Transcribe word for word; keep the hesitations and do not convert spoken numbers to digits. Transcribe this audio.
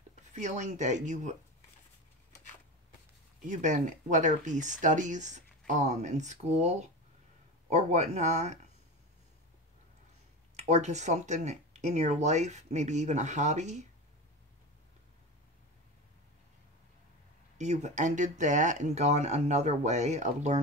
Feeling that you've, you've been, whether it be studies, um, in school or whatnot, or just something in your life, maybe even a hobby, you've ended that and gone another way of learning.